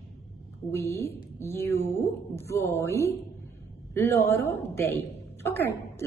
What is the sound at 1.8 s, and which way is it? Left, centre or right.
Speech, right.